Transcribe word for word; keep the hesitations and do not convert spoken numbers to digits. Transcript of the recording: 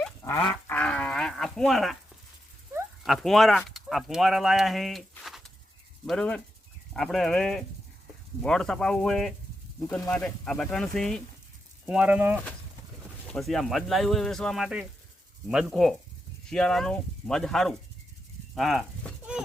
આ આ આ ફુવારા, આ ફુવારા, આ ફુવારા લાયા હે, બરોબર. આપણે હવે બોર્ડ છપાવવું હોય દુકાન માટે, આ બટન છે ફુવારાનો. પછી આ મધ લાવ્યું હોય વેચવા માટે, મધ ખો, શિયાળાનું મધ સારું. હા.